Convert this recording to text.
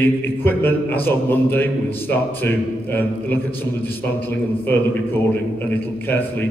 Equipment, as of Monday, we'll start to look at some of the dismantling and the further recording, and it'll carefully